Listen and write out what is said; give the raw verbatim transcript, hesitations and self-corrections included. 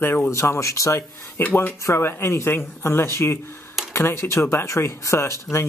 There all the time, I should say. It won't throw out anything unless you connect it to a battery first, and then